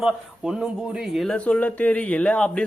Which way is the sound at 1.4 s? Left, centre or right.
Left.